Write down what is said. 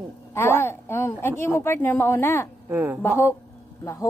Ah, ang imo partner mauna. Bahok. Bahok.